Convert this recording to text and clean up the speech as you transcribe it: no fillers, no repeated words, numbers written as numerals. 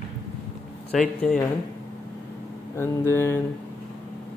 Site niya yan. And then,